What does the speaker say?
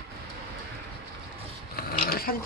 사진.